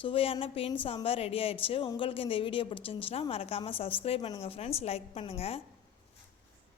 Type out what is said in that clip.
சுவையான beans sambar ready ஆயிடுச்சு. உங்களுக்கு இந்த வீடியோ பிடிச்சிருந்துச்சுன்னா மறக்காமல் சப்ஸ்கிரைப் பண்ணுங்கள் ஃப்ரெண்ட்ஸ், லைக் பண்ணுங்கள்.